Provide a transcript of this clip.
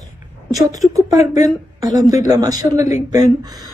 যতটুকু পারবেন আলহামদুলিল্লাহ মাশাআল্লাহ লিখবেন।